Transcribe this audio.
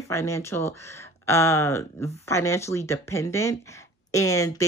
Financially dependent, and they